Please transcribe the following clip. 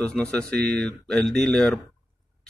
No sé si el dealer.